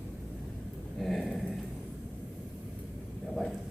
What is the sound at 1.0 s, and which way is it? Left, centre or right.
Speech, centre.